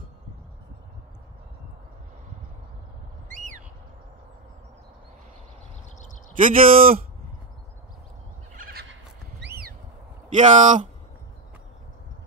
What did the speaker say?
Juju. Yeah.